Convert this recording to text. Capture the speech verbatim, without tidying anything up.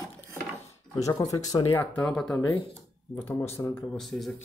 Eu já confeccionei a tampa também. Vou estar mostrando para vocês aqui.